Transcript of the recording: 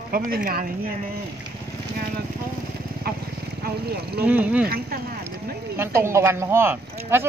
เพราะมันเป็นงานอะไรเนี่ยแม่ งานมันเขาเอาเหลืองลงทั้งตลาดเลยไม่มี มันตรงกับวันพ่อแล้ว